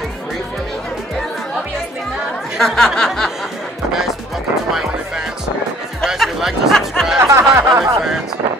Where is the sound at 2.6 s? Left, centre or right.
Centre.